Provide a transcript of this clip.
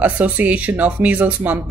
Association of measles, mumps,